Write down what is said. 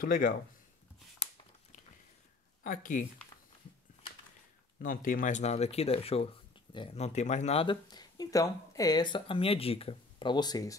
Legal. Aqui não tem mais nada aqui, não tem mais nada. Então é essa a minha dica para vocês.